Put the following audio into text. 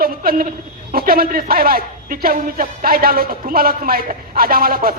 मुख्यमंत्री साहेब आहेत. दीक्षाभूमीचं काय झालं होतं तुम्हालाच माहित आहे. आज आम्हाला बस.